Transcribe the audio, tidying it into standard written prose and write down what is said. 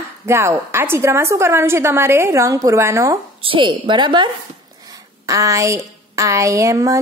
ગાઓ. આ ચિત્રમાં શું કરવાનું છે તમારે? રંગ પૂરવાનો છે, બરાબર? I am.